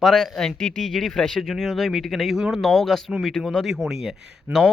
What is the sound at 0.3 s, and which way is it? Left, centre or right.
Speech, centre.